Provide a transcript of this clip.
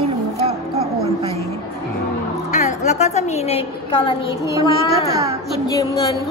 รู้ก็โอนไป อ่ะแล้วก็จะมีในกรณีที่ว่าหยิบยืมเงิน